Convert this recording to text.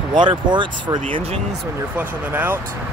Water ports for the engines when you're flushing them out.